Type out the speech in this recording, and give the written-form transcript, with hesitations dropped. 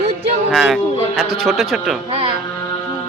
হ্যাঁ, এত ছোট ছোট। হ্যাঁ।